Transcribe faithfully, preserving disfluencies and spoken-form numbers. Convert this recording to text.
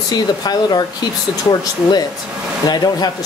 See, the pilot arc keeps the torch lit, and I don't have to